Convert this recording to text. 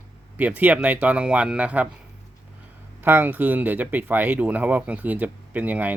เปรียบเทียบในตอนกลางวันนะครับ ถ้ากลางคืนเดี๋ยวจะปิดไฟให้ดูนะครับ ว่ากลางคืนจะเป็นยังไง